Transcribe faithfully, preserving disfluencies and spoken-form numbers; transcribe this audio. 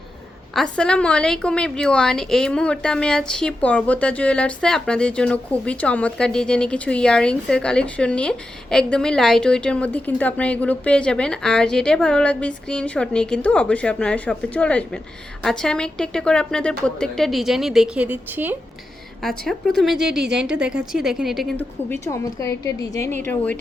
আসসালামু আলাইকুম এভরিওয়ান, এই মুহূর্তে আমি আছি পর্বতা জুয়েলার্সে আপনাদের জন্য খুবই চমৎকার ডিজাইনে কিছু ইয়াররিংসের কালেকশন নিয়ে। একদমই লাইট ওয়েটের মধ্যে কিন্তু আপনারা এগুলো পেয়ে যাবেন। আর যেটাই ভালো লাগবে স্ক্রিনশট নিয়ে কিন্তু অবশ্যই আপনারা শপে চলে আসবেন। আচ্ছা, আমি একটা একটা করে আপনাদের প্রত্যেকটা ডিজাইনই দেখিয়ে দিচ্ছি। আচ্ছা, প্রথমে যে ডিজাইনটা দেখাচ্ছি, দেখেন এটা কিন্তু খুবই চমৎকার একটা ডিজাইন। এটার ওয়েট।